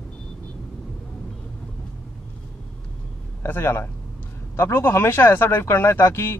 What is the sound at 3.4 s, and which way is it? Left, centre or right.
A man's voice, left.